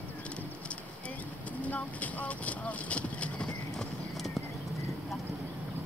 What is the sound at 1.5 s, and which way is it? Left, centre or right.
Clip-clop, left.